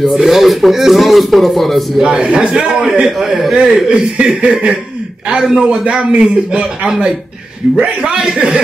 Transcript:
Yo, they always put up on us, yo. Right, that's, oh yeah. Hey, I don't know what that means, but I'm like, you right? Right.